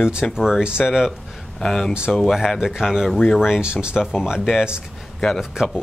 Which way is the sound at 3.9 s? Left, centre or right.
Centre.